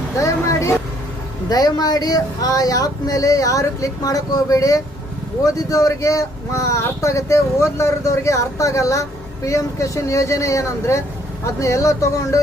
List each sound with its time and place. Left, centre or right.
0.2 s vehicle: left
1.5 s speech: left